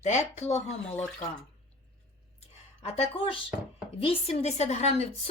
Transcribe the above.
Теплого молока, а також 80 грамів.